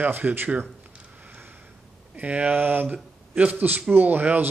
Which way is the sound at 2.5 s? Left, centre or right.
Right.